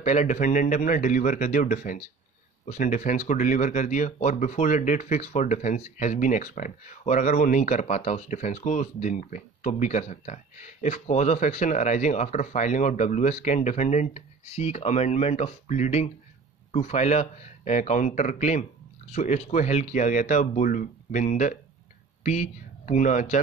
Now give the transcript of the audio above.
पहला डिफेंडेंट ने अपना डिलीवर कर दिया डिफेंस, उसने डिफेंस को डिलीवर कर दिया और before the date fix for defence has been expired, और अगर वो नहीं कर पाता उस डिफेंस को उस दिन पे तो भी कर सकता है। If cause of action arising after filing of WS can defendant seek amendment of pleading to file a counter claim. So इसको हेल्प किया गया था बुलविंदर पी पूनाचंद।